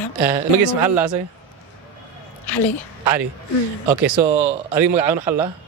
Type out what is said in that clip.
Magaciisa maxaa la dhahaa asaga? Cali. Cali. Okay, so adiga magacaagan waxaa la dhahaa?